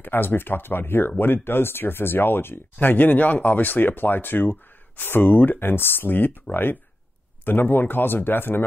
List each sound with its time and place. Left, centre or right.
0.0 s speech: left